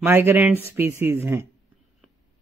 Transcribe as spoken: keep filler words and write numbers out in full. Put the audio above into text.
Migrant species हैं।